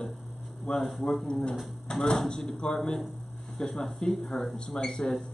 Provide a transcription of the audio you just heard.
When I was working in the emergency department, because my feet hurt, and somebody said,